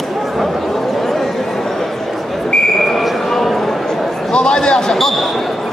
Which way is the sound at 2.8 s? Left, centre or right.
Centre.